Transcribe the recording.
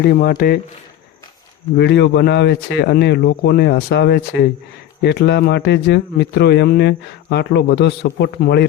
માટે વિડીયો બનાવે છે અને લોકોને હસાવે છે, એટલા માટે જ મિત્રો એમને આટલો બધો સપોર્ટ મળી.